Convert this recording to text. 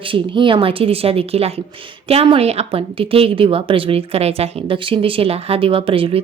दक्षिण ही यमाची दिशा देखील आहे, त्यामुळे आपण तिथे एक दिवा प्रज्वलित करायचा आहे. दक्षिण दिशेला हा दिवा प्रज्वलित.